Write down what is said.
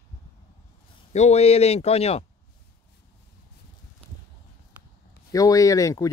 Jó élénk, anya! Jó élénk, ugye?